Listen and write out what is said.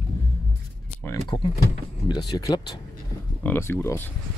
Mal eben gucken, wie das hier klappt. Ja, das sieht gut aus.